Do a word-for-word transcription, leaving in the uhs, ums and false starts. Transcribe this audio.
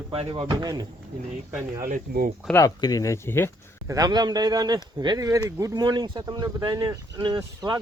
પારેવા બે ને એને એકાની હાલત બહુ ખરાબ કરી નાખી છે. Ram Ram ડાયરાને, very very good morning છે તમને બધાને અને સ્વાગત.